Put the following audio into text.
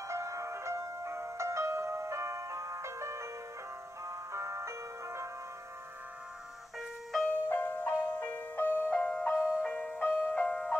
(no speech)